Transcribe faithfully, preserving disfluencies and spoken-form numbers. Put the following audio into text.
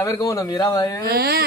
A ver cómo nos miraba, eh.